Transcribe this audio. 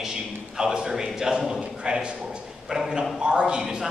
Issue how the survey doesn't look at credit scores. But I'm going to argue, it's not